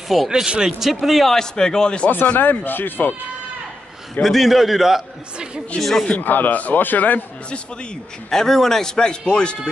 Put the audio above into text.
Fucked. Literally, tip of the iceberg. All this. What's her name? She's fucked. Nadine, don't do that. You see, I don't, what's your name? Is this for the YouTube? Everyone expects boys to be.